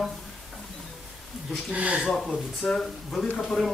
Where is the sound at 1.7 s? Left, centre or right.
Right.